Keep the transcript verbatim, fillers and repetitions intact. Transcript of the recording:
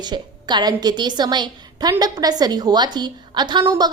છે, કારણ કે તે સમયે ઠંડક પ્રસરી હોવાથી અથાણું.